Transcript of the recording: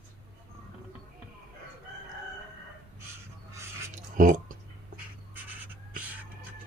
6